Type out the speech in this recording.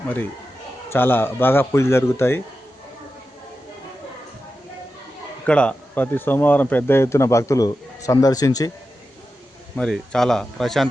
మరి చాలా బాగా పూజలు జరుగుతాయి. ఇక్కడ ప్రతి సోమవారం పెద్ద ఎత్తున భక్తులు సందర్శించి మరి చాలా ప్రశాంత.